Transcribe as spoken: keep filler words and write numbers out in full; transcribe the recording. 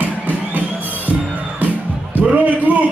Boa noite, Lucas.